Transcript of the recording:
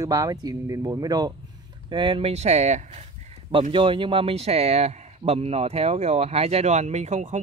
Từ 39 đến 40 độ. Nên mình sẽ bấm rồi, nhưng mà mình sẽ bấm nó theo kiểu hai giai đoạn, mình không.